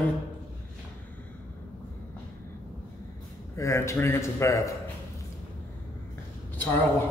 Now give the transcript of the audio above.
And turning into the bath. Tile.